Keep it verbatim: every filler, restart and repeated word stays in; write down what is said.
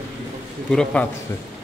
Kuropatwy.